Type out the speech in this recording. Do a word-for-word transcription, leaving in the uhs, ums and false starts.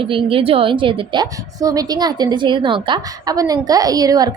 മീറ്റിംഗിൽ ജോയിൻ ചെയ്തിട്ട് zoom meeting attend ചെയ്ത് നോക്കാം. അപ്പോൾ നിങ്ങൾക്ക് ഈ ഒരു വർക്ക്.